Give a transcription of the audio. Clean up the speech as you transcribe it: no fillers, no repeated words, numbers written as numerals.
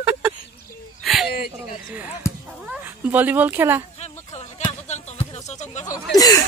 Volleyball khela.